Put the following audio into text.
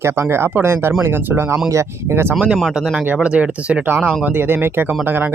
கேட்பாங்க. அப்போ உடனே தர்மலிங்கம் வந்து சொல்லுவாங்க, ஆமாங்க எங்கள் சம்மந்தி மாட்டை வந்து நாங்கள் எவ்வளோ எடுத்து சொல்லிட்டோம், ஆனால் அவங்க வந்து எதையுமே கேட்க மாட்டேங்கிறாங்க.